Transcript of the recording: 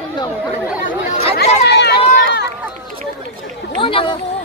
뭐냐고.